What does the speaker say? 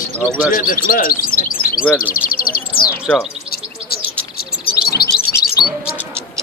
والو. خلاص. والو. مشى.